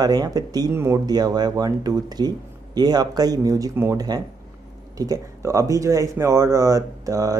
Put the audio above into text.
रहे हैं यहाँ पे 3 मोड दिया हुआ है, 1 2 3। ये आपका ये म्यूजिक मोड है, ठीक है। तो अभी जो है इसमें और